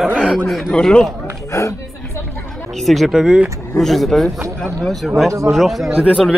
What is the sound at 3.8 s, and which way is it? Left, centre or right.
Speech, centre.